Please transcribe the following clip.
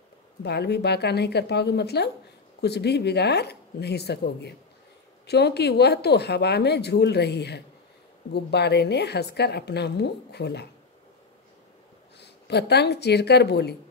बाल भी बांका नहीं कर पाओगे मतलब कुछ भी बिगाड़ नहीं सकोगे, क्योंकि वह तो हवा में झूल रही है। गुब्बारे ने हंसकर अपना मुंह खोला। पतंग चिढ़कर बोली।